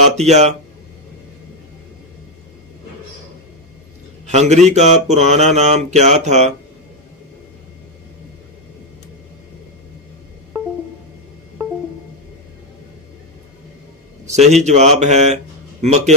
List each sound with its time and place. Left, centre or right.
0.2 s mantra: right
4.3 s mantra: right
14.2 s mantra: right